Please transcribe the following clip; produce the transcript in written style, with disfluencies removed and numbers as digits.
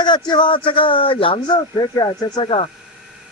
这个地方这个羊肉可以啊，就这个。